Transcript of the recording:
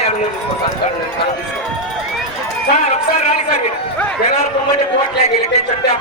Sir ఒకసారి రాని sir, మీరు జనాలు పొమ్మంటే పోవట్లేక వెళ్ళి చెప్తే.